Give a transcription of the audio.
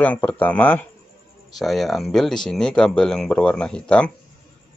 Yang pertama, saya ambil di sini kabel yang berwarna hitam.